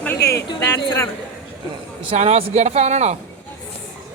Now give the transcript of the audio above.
ഡാൻസറാണ്. ഷാനവാസിക്കയുടെ ഫാനാണോ?